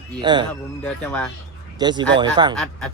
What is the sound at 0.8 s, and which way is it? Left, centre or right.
Speech, centre.